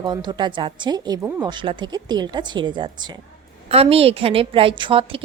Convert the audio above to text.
গন্ধটা যাচ্ছে এবং মশলা থেকে তেলটা ছেড়ে যাচ্ছে। আমি এখানে প্রায় 6 থেকে